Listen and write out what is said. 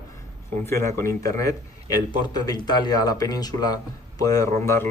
Funciona con internet. El porte de Italia a la península puede rondar.